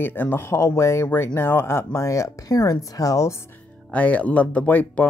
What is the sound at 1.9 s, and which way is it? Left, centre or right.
Speech, left.